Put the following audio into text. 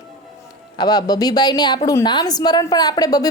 આવા બબીબાઈને આપણું નામ સ્મરણ પણ આપણે બબી.